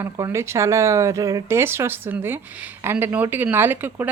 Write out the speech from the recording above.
అనుకోండి, చాలా టేస్ట్ వస్తుంది. అండ్ నోటికి నాలుక కూడా.